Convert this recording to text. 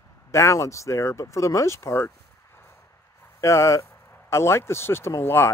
balance there, but for the most part, I like the system a lot.